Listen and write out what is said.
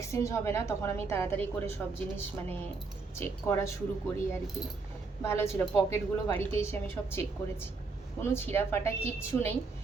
Exchange হবে না, তখন আমি তাড়াতাড়ি করে সব জিনিস মানে চেক করা শুরু করি আর কি। ভালো ছিল পকেটগুলো, বাড়িতে এসে আমি সব চেক করেছি, কোনো ছিঁড়া ফাটা কিচ্ছু নেই।